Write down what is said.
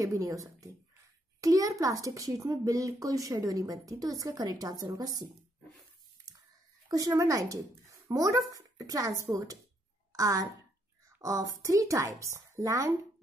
ये भी नहीं हो सकती। Clear plastic sheet में बिल्कुल शेडो नहीं बनती, तो इसका करेक्ट आंसर होगा C. Question number 19, mode of transport are of three types, land,